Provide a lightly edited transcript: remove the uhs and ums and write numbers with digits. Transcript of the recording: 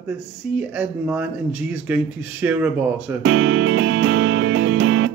The C add 9 and G is going to share a bar. So.